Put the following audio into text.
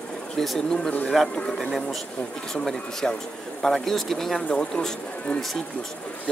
De ese número de datos que tenemos y que son beneficiados. Para aquellos que vengan de otros municipios, de